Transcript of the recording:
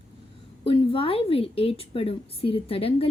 உன் வாழ்வில் ஏற்படும் சிறு தடங்கள்.